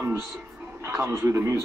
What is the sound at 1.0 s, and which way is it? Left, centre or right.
Speech, right.